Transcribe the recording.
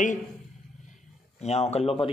यहाँ कर लो।